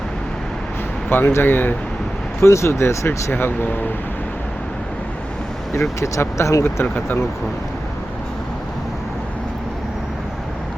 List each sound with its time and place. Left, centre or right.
1.1 s speech: left
2.4 s speech: left
3.1 s speech: left
5.7 s speech: left
6.8 s speech: left